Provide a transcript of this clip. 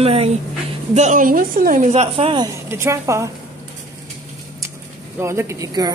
Man, the what's the name is outside the tripod. Lord, look at this girl.